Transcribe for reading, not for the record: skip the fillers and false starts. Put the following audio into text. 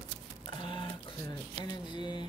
Clear the energy.